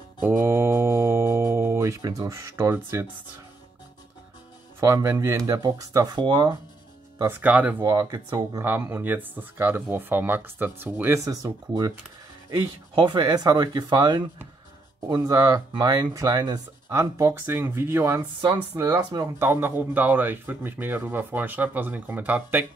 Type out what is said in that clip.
Oh, ich bin so stolz jetzt. Vor allem, wenn wir in der Box davor das Gardevoir gezogen haben und jetzt das Gardevoir VMAX dazu. Ist es so cool. Ich hoffe, es hat euch gefallen. Mein kleines Unboxing-Video. Ansonsten lasst mir noch einen Daumen nach oben da oder ich würde mich mega drüber freuen. Schreibt was in den Kommentar. Deckt